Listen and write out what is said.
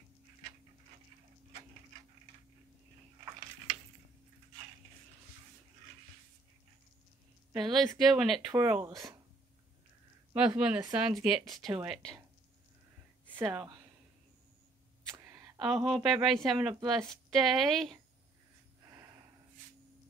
But it looks good when it twirls. Most when the sun gets to it. So, I hope everybody's having a blessed day.